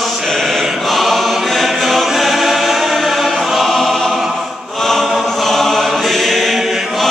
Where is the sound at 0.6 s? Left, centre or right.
Centre.